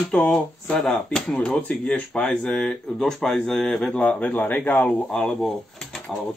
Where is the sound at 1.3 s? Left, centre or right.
Left.